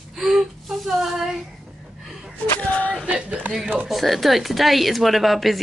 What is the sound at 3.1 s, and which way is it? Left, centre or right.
Speech, right.